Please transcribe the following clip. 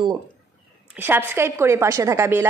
Subscribe করে পাশে থাকা বেল।